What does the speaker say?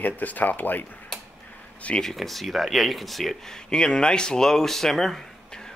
Hit this top light. See if you can see that. Yeah, you can see it. You get a nice low simmer.